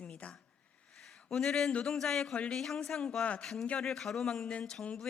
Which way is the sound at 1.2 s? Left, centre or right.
Centre.